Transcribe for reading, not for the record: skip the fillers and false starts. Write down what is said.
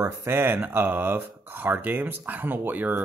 A fan of card games. I don't know what your